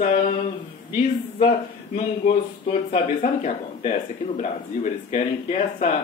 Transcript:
A Anvisa não gostou de saber. Sabe o que acontece? Aqui no Brasil eles querem que essa